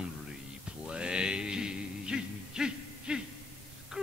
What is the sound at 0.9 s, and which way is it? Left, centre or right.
Music, right.